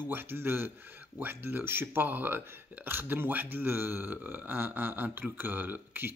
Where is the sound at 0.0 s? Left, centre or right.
Right.